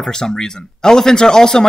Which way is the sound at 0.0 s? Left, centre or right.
Centre.